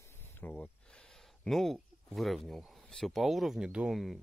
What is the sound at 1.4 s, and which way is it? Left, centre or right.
Speech, centre.